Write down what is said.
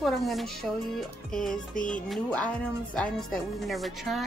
What I'm going to show you is the new items, items that we've never tried.